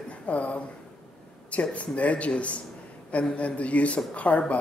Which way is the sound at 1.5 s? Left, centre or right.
Left.